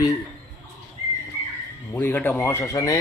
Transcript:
Murighata মহাশ্মশানে।